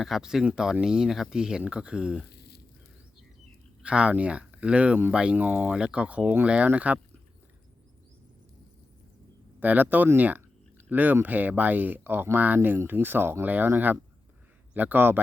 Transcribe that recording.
นะครับ ซึ่งตอนนี้นะครับที่เห็นก็คือ ข้าวเนี่ยเริ่มใบงอและก็โค้งแล้วนะครับ แต่ละต้นเนี่ย เริ่มแผ่ใบออกมา1-2แล้วนะครับ แล้วก็ใบ